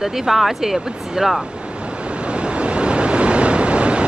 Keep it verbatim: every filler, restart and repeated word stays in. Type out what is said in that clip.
的地方，而且也不急了。